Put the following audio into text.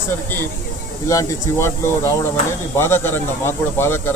ఇలాంటి చివాట్లు రావడం అనేది బాధాకరంగా, మాకు కూడా బాధాకరంగా.